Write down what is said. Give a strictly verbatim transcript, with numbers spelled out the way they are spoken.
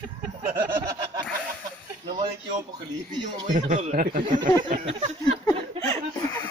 На маленькие опухоли, и, видимо, мои тоже.